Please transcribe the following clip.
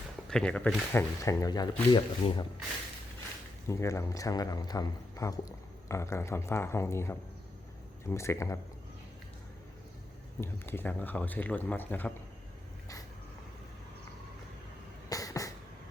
แผ่นใหญ่ก็เป็นแผ่นยาวๆเรียบๆแบบนี้ครับ นี่กำลังช่างกำลังทำผ้ากำลังทำฝ้าห้องนี้ครับ ยังไม่เสร็จนะครับ นี่ครับที่การก็เขาใช้ลวดมัดนะครับ